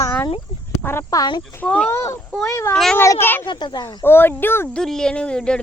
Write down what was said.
ആണ്, ഉറപ്പാണ്. പോയി. ഞങ്ങൾക്ക് ഒരു ഇതില്ലാണ് വീഡിയോ.